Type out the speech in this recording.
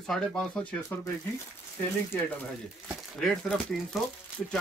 550-600 रुपए की सेलिंग की आइटम है ये। रेट सिर्फ 395।